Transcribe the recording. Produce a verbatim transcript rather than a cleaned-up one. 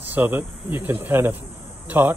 So that you can kind of talk.